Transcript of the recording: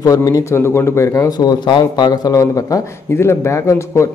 4 minutes வந்து கொண்டு போயிருக்காங்க. ஸோ சாங் பார்க்க சொல்ல வந்து பார்த்தா இதில் பேக்ரவுண்ட் ஸ்கோர்.